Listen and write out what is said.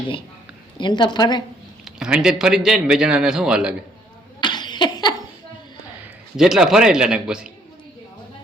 એમ તો ફરે. હાંજે જ ફરી જ જાય ને, બે જણાને શું વાર લાગે? જેટલા ફરે એટલા ને પછી.